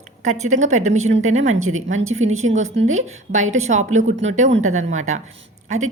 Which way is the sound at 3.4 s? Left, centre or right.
Right.